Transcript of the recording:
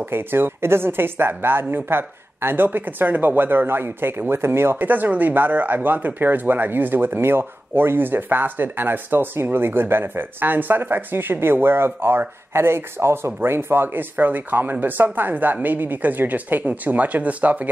okay too. It doesn't taste that bad, Noopept. And don't be concerned about whether or not you take it with a meal. It doesn't really matter. I've gone through periods when I've used it with a meal or used it fasted, and I've still seen really good benefits. And side effects you should be aware of are headaches. Also, brain fog is fairly common, but sometimes that may be because you're just taking too much of the stuff.